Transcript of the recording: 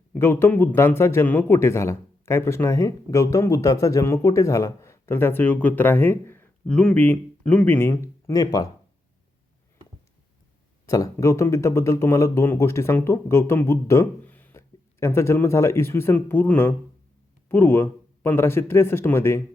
गौतम बुद्धांचा जन्म कोठे झाला? काय प्रश्न आहे? गौतम बुद्धाचा जन्म कोठे झाला? तर त्याचं योग्य उत्तर आहे लुंबिनी, नेपाळ. चला, गौतम बुद्धाबद्दल तुम्हाला दोन गोष्टी सांगतो. गौतम बुद्ध यांचा जन्म झाला इसवी सन पूर्व 1563मध्ये.